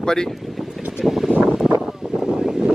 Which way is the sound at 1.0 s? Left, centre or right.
Centre.